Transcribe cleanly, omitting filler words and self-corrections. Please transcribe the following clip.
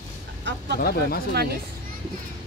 Sebenarnya boleh masuk ini. Manis.